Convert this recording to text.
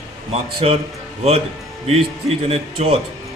માગસર વદ બીજ, તીજ અને ચોથ.